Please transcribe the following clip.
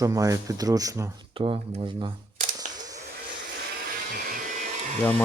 Хто має підручну, то можна. Я